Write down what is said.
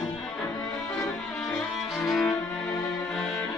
(no speech)